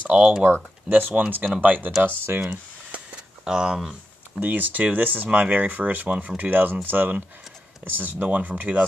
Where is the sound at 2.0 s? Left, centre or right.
Right.